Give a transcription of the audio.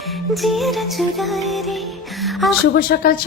শুভ সকাল।